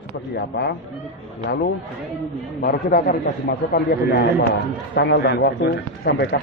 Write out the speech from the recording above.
Seperti apa, lalu baru kita akan kasih masukkan dia punya apa, tanggal dan waktu sampai kapan.